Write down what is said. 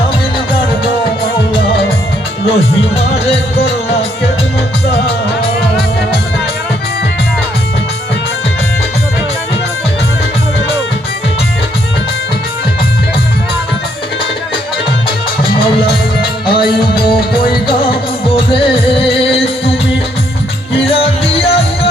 জামিনদার গো মাওলা, রহিমারে করলা খেদমতদার। মাওলা আইয়ুব পয়গাম্বরে তুমি কিরা দিয়া।